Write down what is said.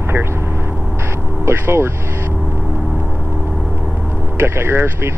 Pierce. Push forward. Check out your airspeed.